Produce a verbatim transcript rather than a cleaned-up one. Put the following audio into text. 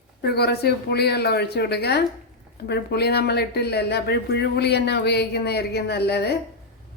അപ്പോൾ കുറച്ച് പുളിവെള്ളം ഒഴിച്ചു കൊടുക്കുക. അപ്പോൾ പുളി നമ്മൾ ഇട്ടില്ലല്ലോ, അപ്പോൾ പിഴുപുളി തന്നെ ഉപയോഗിക്കുന്നതായിരിക്കും നല്ലത്.